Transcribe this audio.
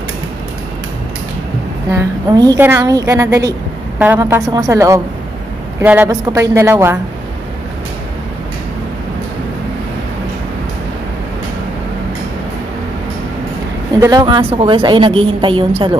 Na, umihi ka na, umihi ka na, dali. Para mapasok na sa loob. Ilalabas ko pa yung dalawa. Yung dalawang aso ko guys ay naghihintay yun sa loob.